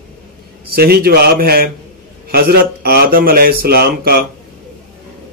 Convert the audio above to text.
सही जवाब है हज़रत आदम अलैहिस्सलाम का।